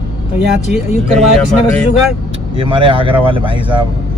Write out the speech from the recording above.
तो यहाँ चीज यू करवाया किसने बस जुगाड़? ये हमारे आगरा वाले भाई साहब।